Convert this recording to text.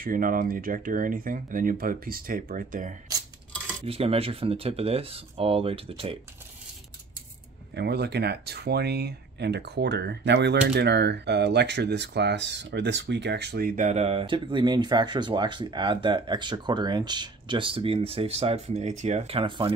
Sure you're not on the ejector or anything. And then you'll put a piece of tape right there. You're just going to measure from the tip of this all the way to the tape. And we're looking at 20 and a quarter. Now we learned in our lecture this class, or this week actually, that typically manufacturers will actually add that extra quarter inch just to be in the safe side from the ATF. Kind of funny.